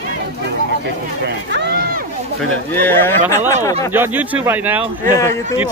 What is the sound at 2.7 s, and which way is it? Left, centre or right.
Speech, centre.